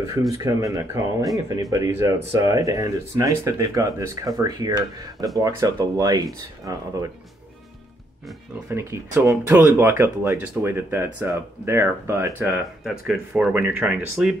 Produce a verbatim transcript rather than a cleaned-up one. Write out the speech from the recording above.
Of who's coming a calling, if anybody's outside. And it's nice that they've got this cover here that blocks out the light, uh, although it a little finicky. So it won't totally block out the light just the way that that's uh, there, but uh, that's good for when you're trying to sleep.